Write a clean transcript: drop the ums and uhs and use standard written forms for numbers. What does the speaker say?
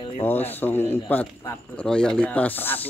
04 royalitas.